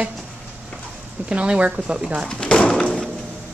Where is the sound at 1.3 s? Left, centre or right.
Right.